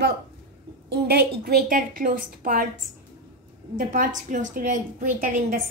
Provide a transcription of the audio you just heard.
In the equator closed parts, the parts close to the equator in the